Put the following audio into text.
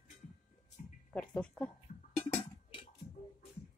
Картошка.